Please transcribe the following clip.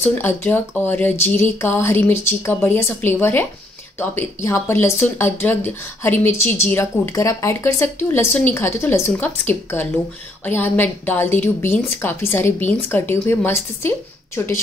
लहसुन, अदरक और जीरे का, हरी मिर्ची का बढ़िया सा फ्लेवर है। तो आप यहाँ पर लहसुन, अदरक, हरी मिर्ची, जीरा कूट कर आप ऐड कर सकते हो। लहसुन नहीं खाते तो लहसुन को आप स्किप कर लो। और यहाँ मैं डाल दे रही हूँ बीन्स, काफ़ी सारे बीन्स कटे हुए मस्त से छोटे।